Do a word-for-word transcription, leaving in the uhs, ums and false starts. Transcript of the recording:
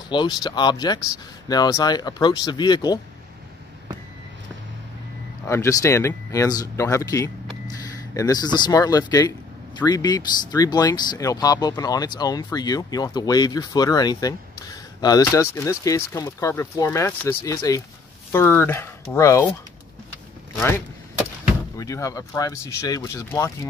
Close to objects. Now, as I approach the vehicle, I'm just standing, hands don't have a key. And this is the smart liftgate. Three beeps, three blinks, and it'll pop open on its own for you. You don't have to wave your foot or anything. Uh, this does, in this case, come with carpeted floor mats. This is a third row, right? We do have a privacy shade, which is blocking